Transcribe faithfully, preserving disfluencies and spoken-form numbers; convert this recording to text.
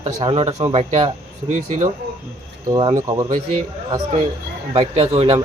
সাড়ে নটার সময় বাইকটা চুরি হয়েছিল। তো আমি খবর পাইছি আজকে বাইকটা চড়লাম।